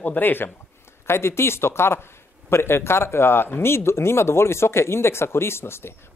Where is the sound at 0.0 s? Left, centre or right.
Left.